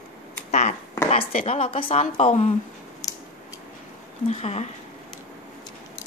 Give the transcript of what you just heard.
ตัดเสร็จแล้วเราก็ซ่อนปม นะคะ